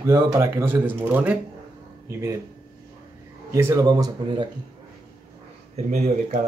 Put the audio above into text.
Cuidado para que no se desmorone. Y miren, y ese lo vamos a poner aquí, en medio de cada.